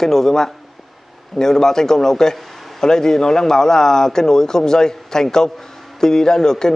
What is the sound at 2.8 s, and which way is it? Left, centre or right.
A man's voice, centre.